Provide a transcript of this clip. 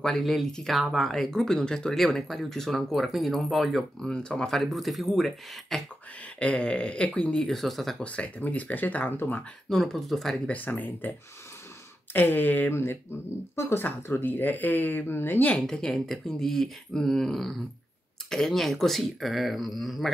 Quali lei litigava, gruppi di un certo rilievo nei quali io ci sono ancora, quindi non voglio insomma fare brutte figure, ecco, e quindi sono stata costretta. Mi dispiace tanto, ma non ho potuto fare diversamente. Poi cos'altro dire? Niente, niente, quindi niente, così, magari.